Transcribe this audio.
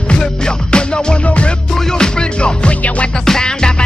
Flip ya when I wanna rip through your speaker. Tweak you with the sound of a.